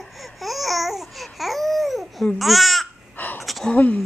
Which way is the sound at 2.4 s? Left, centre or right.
Centre.